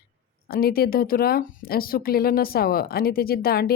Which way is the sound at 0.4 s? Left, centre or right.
Left.